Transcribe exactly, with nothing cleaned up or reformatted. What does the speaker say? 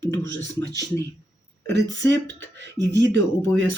Дуже смачний. Рецепт і відео обов'язково.